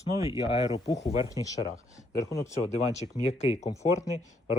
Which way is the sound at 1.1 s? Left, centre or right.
Centre.